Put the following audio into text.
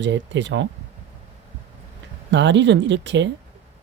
되죠. 날일은 이렇게.